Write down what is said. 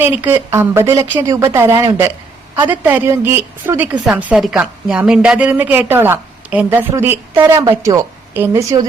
എനിക്ക് 50 ലക്ഷം രൂപ തരാനുണ്ട്. അത് തരുമെങ്കിൽ ശ്രുതിക്ക് സംസാരിക്കാം. ഞാൻ മിണ്ടാതിരുന്ന് കേട്ടോളാം. എന്താ ശ്രുതി, തരാൻ പറ്റുമോ എന്ന് ചോദിച്ചു.